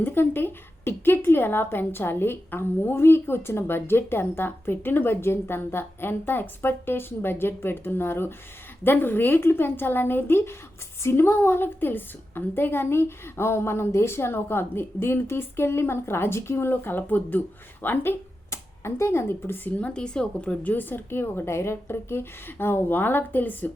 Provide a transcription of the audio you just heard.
ఎందుకంటే టికెట్లు ఎలా పెంచాలి, ఆ మూవీకి వచ్చిన బడ్జెట్ ఎంత, పెట్టిన బడ్జెట్ ఎంత, ఎంత ఎక్స్పెక్టేషన్ బడ్జెట్ పెడుతున్నారు, దాని రేట్లు పెంచాలనేది సినిమా వాళ్ళకి తెలుసు. అంతేగాని మనం దేశాన్ని ఒక దీన్ని తీసుకెళ్ళి మనకు రాజకీయంలో కలపొద్దు అంటే అంతేకాదు. ఇప్పుడు సినిమా తీసే ఒక ప్రొడ్యూసర్కి, ఒక డైరెక్టర్కి వాళ్ళకి తెలుసు.